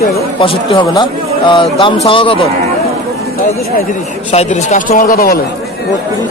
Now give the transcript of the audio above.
65 হবে না? দাম চাওয়া কত? 37। কাস্টমার কত বলে?